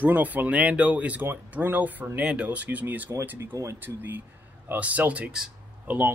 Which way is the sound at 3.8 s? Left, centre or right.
Right.